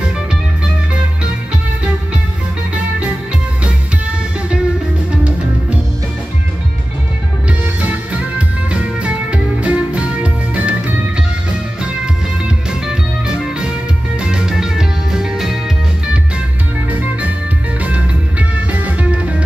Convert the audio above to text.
(no speech)